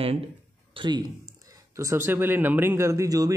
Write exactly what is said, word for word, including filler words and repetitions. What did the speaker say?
And three. तो सबसे पहले नंबरिंग कर दी, जो भी।